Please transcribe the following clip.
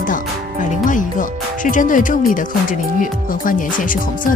的，而另外一个是针对重力的控制领域，魂环年限是红色。